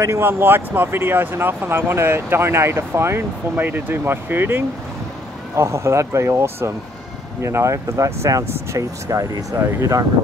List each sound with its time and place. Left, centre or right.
0.0 s speech: right